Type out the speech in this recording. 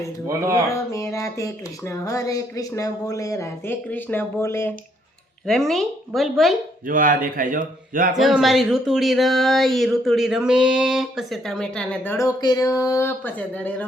બોલો. રમે રાધે કૃષ્ણ હરે કૃષ્ણ બોલે, રાધે કૃષ્ણ બોલે. રમની, બોલ બોલ. જો આ દેખાય, જો જો આ કોણ છે? જો મારી ઋતુડી રહી, ઋતુડી રમે. પછી ટમેટાને દડો કર્યો, પછી દડે.